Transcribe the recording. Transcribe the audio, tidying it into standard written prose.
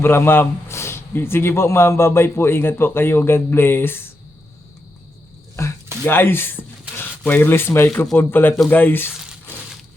Ma'am. Sige po, ma'am. Bye-bye po. Ingat po kayo. God bless. Guys, wireless microphone pala to, guys.